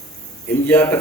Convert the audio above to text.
எம்ஜிஆர்ட்ட.